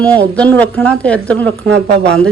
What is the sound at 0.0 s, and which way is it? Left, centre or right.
Speech, centre.